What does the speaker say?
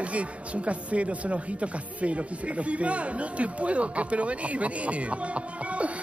Son caseros, son ojitos caseros que hice para ustedes. No te puedo, pero vení, vení.